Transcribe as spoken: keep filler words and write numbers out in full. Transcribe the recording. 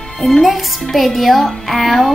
In next video, I'll